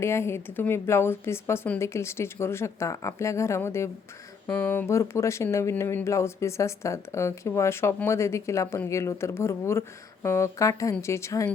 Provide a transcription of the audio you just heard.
आहे ती तुम्ही ब्लाऊज पीसपासून देखील स्टिच करू शकता. आपल्या घरामध्ये भरपूर असे नवीन नवीन ब्लाऊज पीस असतात किंवा शॉपमध्ये देखील आपण गेलो तर भरपूर काठांचे छान.